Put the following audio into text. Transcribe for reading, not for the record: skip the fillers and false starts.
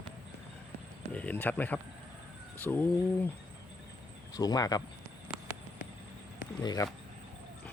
นี่เห็นชัดไหมครับ สูง สูงมากครับ นี่ครับ